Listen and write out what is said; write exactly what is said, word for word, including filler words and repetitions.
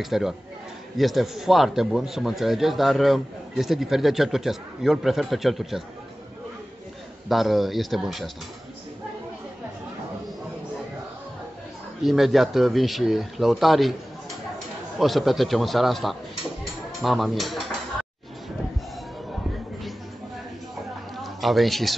Exterior. Este foarte bun, să mă înțelegeți, dar este diferit de cel turcesc. Eu îl prefer pe cel turcesc. Dar este bun și asta. Imediat vin și lăutarii. O să petrecem în seara asta. Mama mia! Avem și